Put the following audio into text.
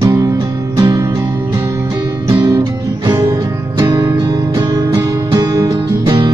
(no speech)